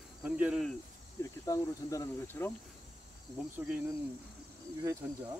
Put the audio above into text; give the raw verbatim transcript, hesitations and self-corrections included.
번개를 이렇게 땅으로 전달하는 것처럼 몸속에 있는 유해 전자.